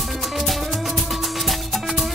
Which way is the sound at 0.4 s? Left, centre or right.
Centre.